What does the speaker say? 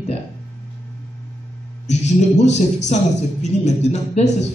That. Moi, ça là, c'est fini maintenant. This is